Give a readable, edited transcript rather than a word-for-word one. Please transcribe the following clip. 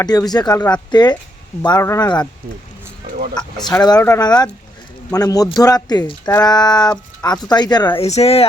Party অফিসে কাল রাত্রে 12টা নাগাদ, 12:30 নাগাদ, মানে মধ্যরাতে তারা আততায়ী তারা এসে।